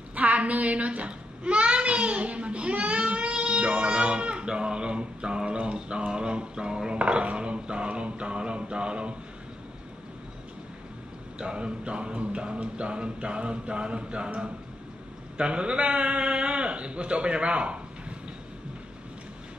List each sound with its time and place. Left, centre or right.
0.1 s a sound: right
7.0 s music: right
11.3 s music: right
15.3 s a man's voice: right